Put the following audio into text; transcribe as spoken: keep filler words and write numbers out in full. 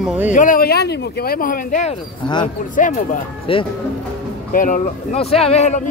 Yo le doy ánimo que vayamos a vender, Ajá. Lo impulsemos, va. Sí. Pero lo, no sé, a veces lo mismo.